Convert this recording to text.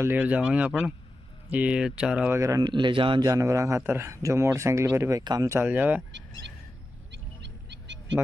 ले जावांगे अपन, ये चारा वगैरह ले जावा जानवरां खातर, जो मोटरसाइकिल पर ही भाई काम चल जावे।